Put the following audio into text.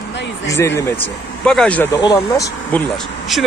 150 metre. Bagajlarda olanlar bunlar. Şimdi